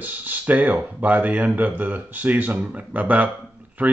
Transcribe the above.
Stale by the end of the season, about 3